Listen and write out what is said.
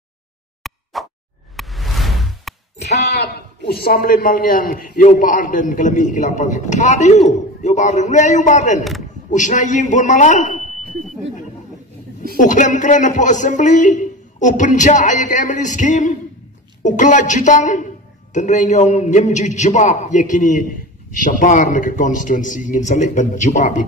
Thad u Samlin Malngiang ïa u Bah Ardent ka la mih ki la pat thad ïa u Bah Ardent, u leh ïa u Bah Ardent. U shna ïing bun mala. U khlem kren hapoh assembly, u pynjah ïa ka MLA scheme, u kylla jutang. Hynrei ngi ong ngim ju jubab ïa kine shabar na ka constituency, ngin sa leit ban jubab ïa